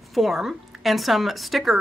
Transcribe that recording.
form and some sticker.